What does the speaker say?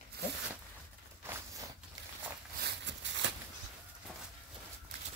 Okay.